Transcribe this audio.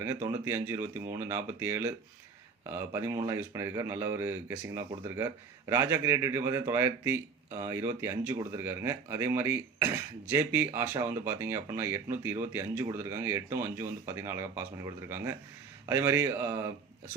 95, 23, 47, 13லாம் use பண்ணியிருக்கார். நல்ல ஒரு கெஸிங் தான் கொடுத்துருக்கார். ராஜா கிரியேட்டிவிட்டி பார்த்தீங்கன்னா 925 கொடுத்துருக்காருங்க. அதே மாதிரி ஜேபி ஆஷா வந்து பார்த்தீங்க அப்படின்னா 825 கொடுத்துருக்காங்க. 8ம் 5 வந்து பார்த்தீங்கன்னா அழகாக பாஸ் பண்ணி கொடுத்துருக்காங்க. அதே மாதிரி.